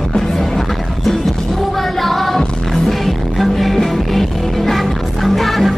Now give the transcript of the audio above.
So why don't you just move along? I see you looking at me like I'm some kind of.